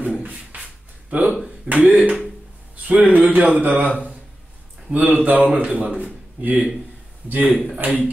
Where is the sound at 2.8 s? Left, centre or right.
Right.